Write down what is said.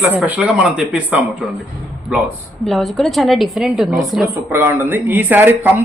ఇట్లా స్పెషల్ గా మనం తెప్పిస్తాము. చూడండి బ్లౌజ్. బ్లౌజ్ కూడా చాలా డిఫరెంట్ ఉంది అసలు. సూపర్ గా ఉంటుంది ఈ శారీ.